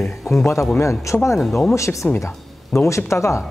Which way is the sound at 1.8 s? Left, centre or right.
Left.